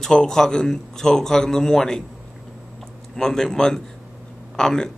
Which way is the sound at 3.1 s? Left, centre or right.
Centre.